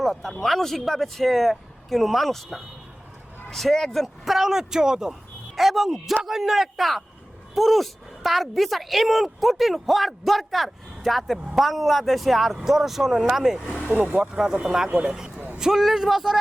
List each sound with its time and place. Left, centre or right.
0.0 s a woman's voice: centre
4.4 s a woman's voice: centre
13.9 s speech: right
14.2 s speech: centre